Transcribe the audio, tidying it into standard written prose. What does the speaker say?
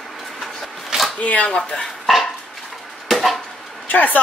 Yeah, I'm going to have to try to